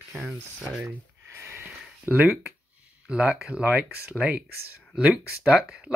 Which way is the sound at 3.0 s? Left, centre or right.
Centre.